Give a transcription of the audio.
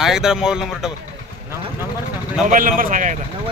एकदा mobile number double. Mobile number सांगा एकदा.